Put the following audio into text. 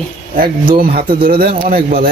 একদম হাতে ধরে দেন, অনেক ভালো।